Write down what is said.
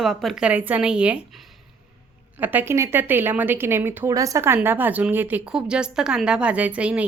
वापर करायचा नाही आहे. आता की नाही त्या तेलामध्ये की नाही मी थोडासा कांदा भाजून घेते. खूप जास्त कांदा भाजायचाही नाही.